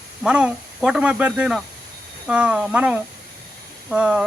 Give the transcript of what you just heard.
మనం కూటమి అభ్యర్థి అయిన మనం.